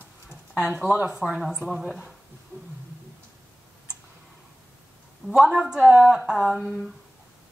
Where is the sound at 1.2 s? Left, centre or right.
Centre.